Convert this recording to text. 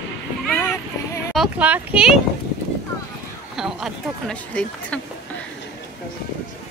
Oh, Clarke. Oh, adto ko na siya dito.